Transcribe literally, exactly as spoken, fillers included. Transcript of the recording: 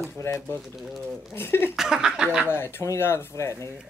For that bucket, uh, yeah, like twenty dollars for that, nigga.